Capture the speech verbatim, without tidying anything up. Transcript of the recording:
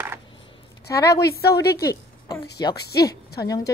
잘하고 있어, 우리 기. 역시, 역시 전형적.